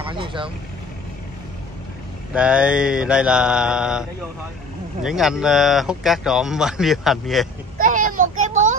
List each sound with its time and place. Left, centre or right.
0.0 s vehicle: centre
2.3 s speech: centre
7.7 s a sound: right